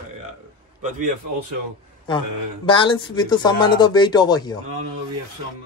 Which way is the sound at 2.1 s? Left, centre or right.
Centre.